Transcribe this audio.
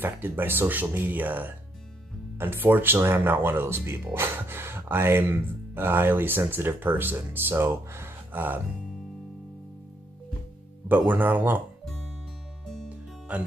Affected by social media. Unfortunately, I'm not one of those people. I'm a highly sensitive person. So, but we're not alone.